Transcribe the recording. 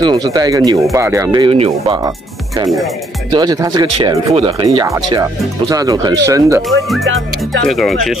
这种是带一个扭把，两边有扭把啊，看到没有？这而且它是个浅腹的，很雅气啊，不是那种很深的。这种其实。